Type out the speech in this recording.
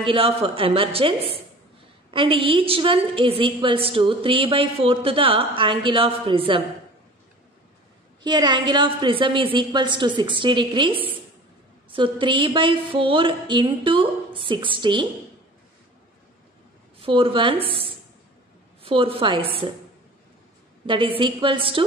Angle of emergence, and each one is equals to 3 by 4 to the angle of prism. Here angle of prism is equals to 60 degrees. So 3 by 4 into 60, 4 ones, 4 fives, that is equals to